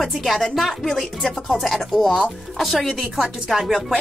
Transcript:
Put together. Not really difficult at all. I'll show you the collector's guide real quick.